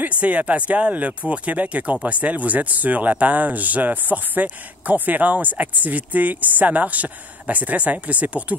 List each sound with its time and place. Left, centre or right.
0.2 s speech: right